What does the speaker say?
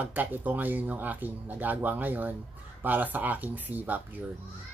Pagkat ito ngayon yung aking nagagawa ngayon para sa aking CVAP journey.